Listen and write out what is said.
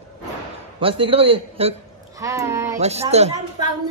मस्त, इकडे बघ हे. हाय. मस्त.